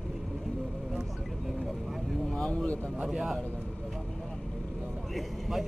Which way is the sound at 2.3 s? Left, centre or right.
Left.